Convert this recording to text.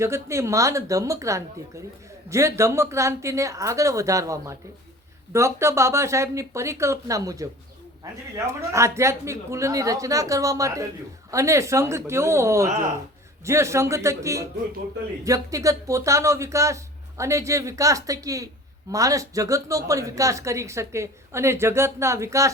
જગતની મહાન ધમ્મ ક્રાંતિ કરી, જે ધમ્મ ક્રાંતિને આગળ વધારવા માટે ડૉક્ટર બાબા સાહેબની પરિકલ્પના મુજબ આધ્યાત્મિક કુલની રચના કરવા માટે અને સંઘ કેવો હોવો જોઈએ, જે સંઘ થકી વ્યક્તિગત પોતાનો વિકાસ અને જે વિકાસ થકી માણસ જગતનો પણ વિકાસ કરી શકે અને જગતના વિકાસ.